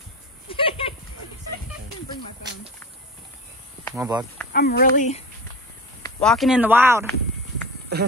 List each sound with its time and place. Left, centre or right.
0.5 s goat: centre
4.0 s speech: centre
4.5 s speech: left
6.2 s speech: centre